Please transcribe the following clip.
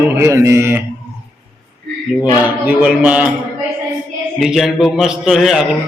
છે અને જો આ દિવાલમાં ડિઝાઇન બહુ મસ્ત છે. આકૃતિ.